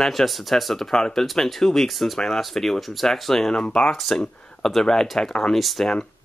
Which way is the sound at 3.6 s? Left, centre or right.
Centre.